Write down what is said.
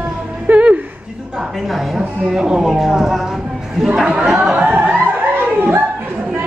ชิซุกะไปไหนอะเซโอ ชิซุกะมาแล้วเหรอ?